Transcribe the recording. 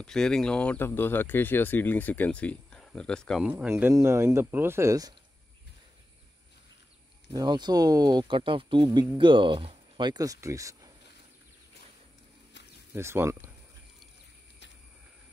Clearing lot of those acacia seedlings you can see that has come, and then in the process they also cut off two big ficus trees. This one.